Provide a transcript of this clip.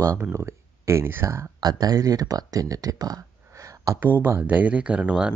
නොවේ. ඒ නිසා අධෛර්යයට පත් වෙන්නට එපා. අප ඔබ අධෛර්ය කරනවා.